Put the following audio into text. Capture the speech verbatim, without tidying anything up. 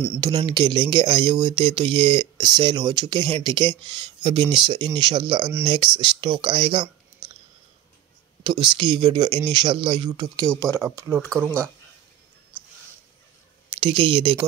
दुल्हन के लहंगे आए हुए थे, तो ये सेल हो चुके हैं, ठीक है। अभी इंशाअल्लाह नेक्स्ट स्टॉक आएगा तो उसकी वीडियो इंशाअल्लाह यूट्यूब के ऊपर अपलोड करूँगा, ठीक है। ये देखो।